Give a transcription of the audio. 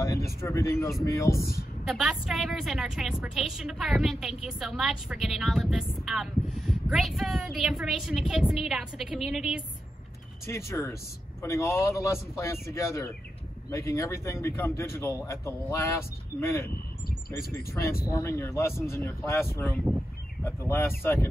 In distributing those meals. The bus drivers and our transportation department, thank you so much for getting all of this great food, the information the kids need out to the communities. Teachers, putting all the lesson plans together, making everything become digital at the last minute, basically transforming your lessons in your classroom at the last second.